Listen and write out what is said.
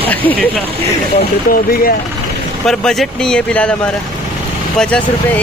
Auto तो अभी गया, पर बजट नहीं है फिलहाल हमारा। 50 रुपये।